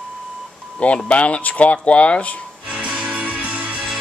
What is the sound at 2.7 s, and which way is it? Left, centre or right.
Music, right.